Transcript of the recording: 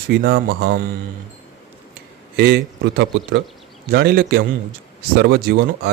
મહમ. હે પૃથાપુત્ર, જાણી લે કે હું જ સર્વ જીવોનું.